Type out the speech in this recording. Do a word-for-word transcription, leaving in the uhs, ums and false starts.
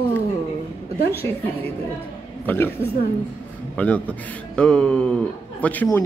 Дальше их не двигают. Понятно. Таких знаю. Понятно. Почему